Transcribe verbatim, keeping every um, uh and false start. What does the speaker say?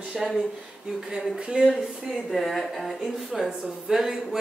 Sheni, you can clearly see the uh, influence of very